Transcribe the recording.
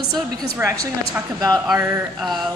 Episode because we're actually going to talk about our